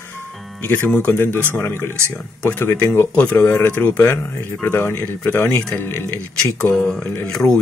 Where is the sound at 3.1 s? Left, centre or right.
Centre.